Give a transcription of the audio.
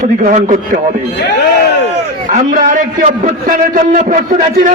গ্রহণ করতে হবে। আমরা আরেকটি অভ্যুত্থানের জন্য প্রস্তুত আছি।